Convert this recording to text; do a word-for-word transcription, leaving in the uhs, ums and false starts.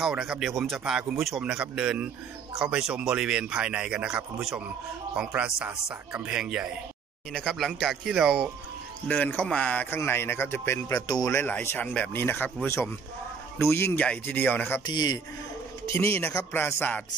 เข้านะครับ เดี๋ยวผมจะพาคุณผู้ชมนะครับ เดินเข้าไปชมบริเวณภายในกันนะครับ คุณผู้ชมของปราสาทสระกำแพงใหญ่นี่นะครับ หลังจากที่เราเดินเข้ามาข้างในนะครับ จะเป็นประตูหลายๆชั้นแบบนี้นะครับคุณผู้ชม ดูยิ่งใหญ่ทีเดียวนะครับที่ ที่นี่นะครับ ปราสาท